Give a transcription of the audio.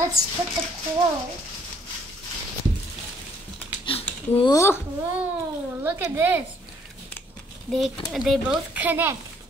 Let's put the coral. Ooh. Ooh, look at this. They both connect.